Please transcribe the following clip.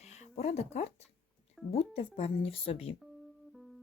Порада карт: будьте впевнені в собі.